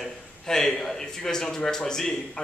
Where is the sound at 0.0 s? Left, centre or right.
Centre.